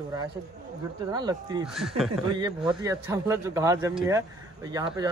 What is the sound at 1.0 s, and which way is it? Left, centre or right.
Speech, centre.